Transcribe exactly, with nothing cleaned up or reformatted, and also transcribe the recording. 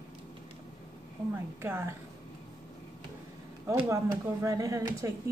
Oh my God. Oh, well, I'm gonna go right ahead and take these.